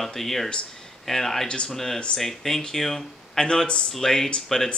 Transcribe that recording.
The years. And I just want to say thank you. I know it's late, but it's